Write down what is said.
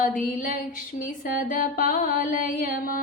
Adilakshmi Sada పాలయ.